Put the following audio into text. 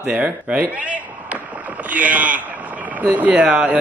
There, right? Yeah. Yeah.